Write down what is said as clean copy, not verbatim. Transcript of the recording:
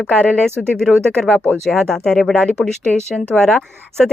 કાર્યાલય સુધી વિરોધ કરવા પહોંચ્યા હતા. ત્યારે વડાલી પોલીસ સ્ટેશન દ્વારા.